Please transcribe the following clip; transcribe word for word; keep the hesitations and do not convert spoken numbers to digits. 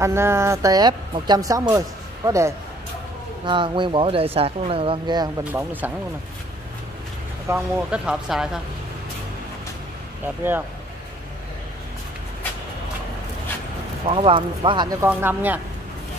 Anh tê ép một trăm sáu mươi có đề, à, nguyên bộ đề sạc luôn nè con, ghe bình bọng sẵn luôn nè. Con mua kết hợp xài thôi, đẹp ghê không? Con có bảo, bảo hành cho con năm nha.